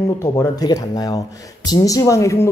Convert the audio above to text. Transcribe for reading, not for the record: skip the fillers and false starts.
흉노토벌은 되게 달라요. 진시황의 흉노